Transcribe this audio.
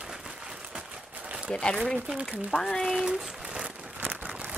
Get everything combined.